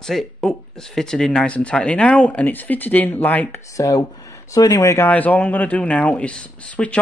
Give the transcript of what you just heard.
That's it. Oh, it's fitted in nice and tightly now, and it's fitted in like so. So anyway, guys, all I'm going to do now is switch